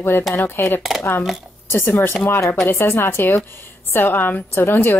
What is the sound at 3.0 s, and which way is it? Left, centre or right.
Speech, left.